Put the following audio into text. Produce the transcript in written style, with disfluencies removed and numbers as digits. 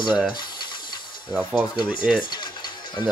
There. And I thought it was going to be it. And